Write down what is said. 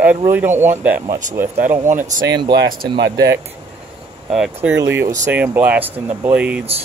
I really don't want that much lift. I don't want it sandblasting my deck. Clearly it was sandblasting the blades.